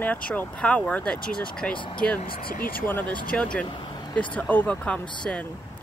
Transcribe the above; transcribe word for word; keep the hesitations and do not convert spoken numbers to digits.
Natural power that Jesus Christ gives to each one of his children is to overcome sin.